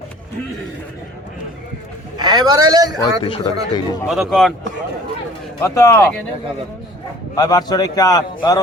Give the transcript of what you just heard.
3500 টাকা একটা ইলিশ। কতক্ষণ কত? 1200 টাকা।